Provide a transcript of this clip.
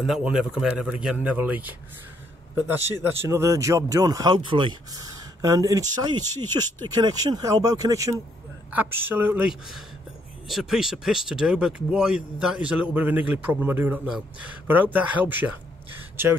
And that will never come out ever again, never leak. But that's it, that's another job done, hopefully. And it's just a connection, elbow connection, absolutely. It's a piece of piss to do, but why that is a little bit of a niggly problem, I do not know. But I hope that helps you. Ciao.